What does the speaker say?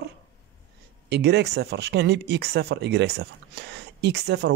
Y صفر. اش كنعني ب x صفر y صفر؟ X صفر.